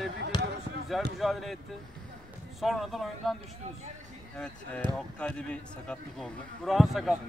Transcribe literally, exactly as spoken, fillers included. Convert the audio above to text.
Tebrik ediyoruz. Güzel mücadele etti. Sonradan oyundan düştünüz. Evet, e, Oktay'da bir sakatlık oldu. Burak'ın sakatlığı.